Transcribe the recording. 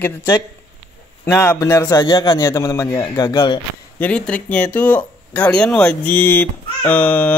Kita cek. Nah, benar saja kan ya teman-teman ya, gagal ya. Jadi triknya itu kalian wajib.